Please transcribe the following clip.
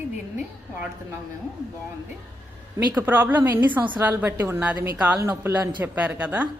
దీన్ని వాడుతున్నాం మేము, బాగుంది. మీకు ప్రాబ్లం ఎన్ని సంవత్సరాలు బట్టి ఉన్నది? మీ కాలు నొప్పులు అని చెప్పారు కదా.